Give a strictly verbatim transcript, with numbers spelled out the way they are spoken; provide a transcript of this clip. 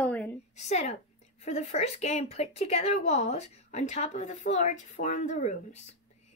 Setup. For the first game, put together walls on top of the floor to form the rooms.